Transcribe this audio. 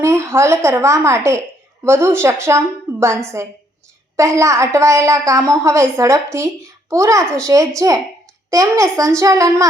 હલ કરવા માટે વધુ સક્ષમ બનશે. પહેલા અટવાયેલા કામો હવે ઝડપથી પૂરા થશે, જે તેમને સંચાલનમાં.